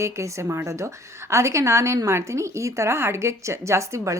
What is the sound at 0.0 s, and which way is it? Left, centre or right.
A woman's voice, right.